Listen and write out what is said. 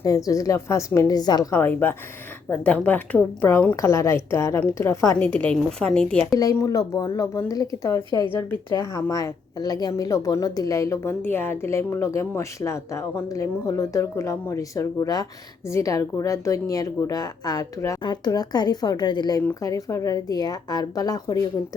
যদি 5 মিনিট জাল খাওয়াইবা, দেখবা একটু ব্রাউন কালার আইতো। আর আমি তোরা পানি দিলাইমু, পানি দিয়া দিলাইমু লবণ। লবণ দিলে কিতা হয়, পিঁয়াজের ভিতরে হামায়, এর লাগে আমি লবণও দিলাই। লবণ দিয়া আর দিলাইমু লগে মশলা এটা। ওখান দিলাইমু হলুদর গুঁড়া, মরিচর গুঁড়া, জিরার গুঁড়া, ধনিয়ার গুঁড়া আর তোরা কারি পাউডার দিলাইমু। কারি পাউডার দিয়া আর বালা করিও কিন্তু।